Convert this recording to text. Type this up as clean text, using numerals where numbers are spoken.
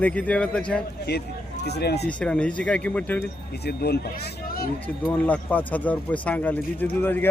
किती वेळाची आहे? हे तिसऱ्या. तिसऱ्याने. हिची काय किंमत ठेवली? हिचे 2.5. हिची 2,05,000 रुपये सांगायले. तिची दुधाची.